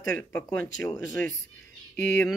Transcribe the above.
Покончил жизнь. И